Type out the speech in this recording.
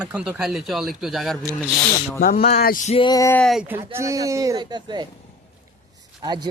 এখন তো খাইলে চল একটু জায়গার ভিউ নেই, মজা নেওয়া। মামা সেই খালি চিল। আজ।